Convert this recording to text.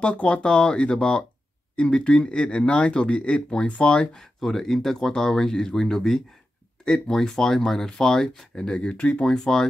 Upper quartile is about in between 8 and 9, so it'll be 8.5. So the interquartile range is going to be 8.5 minus 5, and that gives 3.5.